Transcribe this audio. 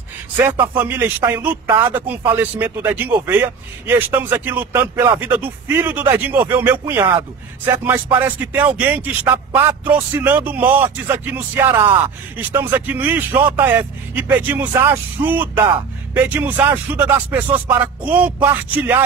Certo? A família está enlutada com o falecimento do Dedim Gouveia e estamos aqui lutando pela vida do filho do Dedim Gouveia, o meu cunhado, certo? Mas parece que tem alguém que está patrocinando mortes aqui no Ceará. Estamos aqui no IJF e pedimos a ajuda das pessoas para compartilhar.